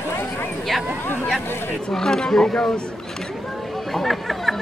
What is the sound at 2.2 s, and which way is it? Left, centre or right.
Speech, centre.